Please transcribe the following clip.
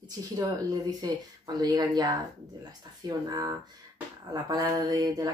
Y Chihiro le dice, cuando llegan ya de la estación a la parada de la